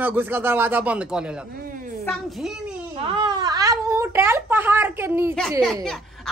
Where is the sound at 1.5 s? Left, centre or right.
Right.